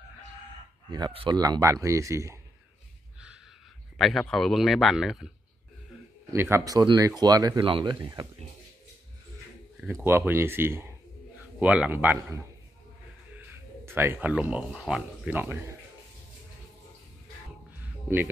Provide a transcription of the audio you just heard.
นี่ครับ สวนหลังบ้านพ่อใหญ่ศรี ไปครับ เข้าไปเบิ่งในบ้านเลยครับ นี่ครับ โซนในครัวเลยพี่น้องเด้อ นี่ครับ ในครัวพ่อใหญ่ศรี ครัวหลังบ้าน ใส่พัดลมออกฮ้อนพี่น้องเอ้ย นี่ก